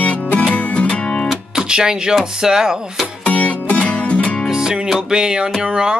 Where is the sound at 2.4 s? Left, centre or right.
Centre.